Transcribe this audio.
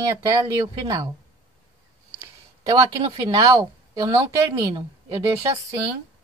Até ali o final. Então, aqui no final, eu não termino, eu deixo assim.